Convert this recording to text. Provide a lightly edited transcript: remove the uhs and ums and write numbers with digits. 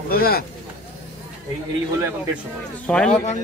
এই হলো এখন 150 করে। সয়েল।